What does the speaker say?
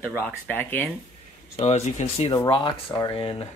The rocks back in. So as you can see, the rocks are in.